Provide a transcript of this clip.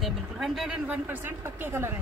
हैं, बिल्कुल 101% पक्के कलर है।